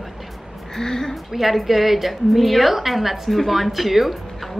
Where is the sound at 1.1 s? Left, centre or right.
Centre.